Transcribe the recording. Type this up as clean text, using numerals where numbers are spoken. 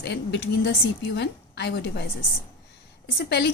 Between the CPU and IO devices. इससे पहले।